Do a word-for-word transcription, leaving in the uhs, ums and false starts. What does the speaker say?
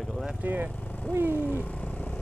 Take a left here. Whee!